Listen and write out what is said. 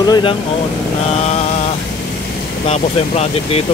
Tuloy lang on na tapos yung project dito.